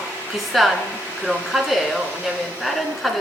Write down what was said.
비싼 그런 카드예요. 왜냐면 다른 카드.